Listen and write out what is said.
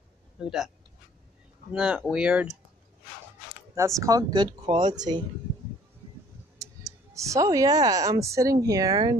Look at that. Isn't that weird? That's called good quality. So yeah, I'm sitting here.